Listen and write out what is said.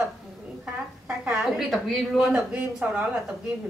Tập cũng khá khá khá đấy. Cũng đi tập gym luôn. Đi tập gym, sau đó là tập gym thì.